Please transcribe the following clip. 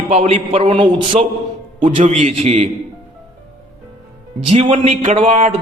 દીપાવલી પર્વનો ઉત્સવ ઉજવીએ છીએ. જીવનની કડવાટ.